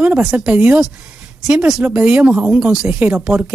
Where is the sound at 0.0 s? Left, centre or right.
Centre.